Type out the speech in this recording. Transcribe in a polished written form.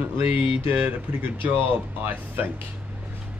Lee did a pretty good job, I think.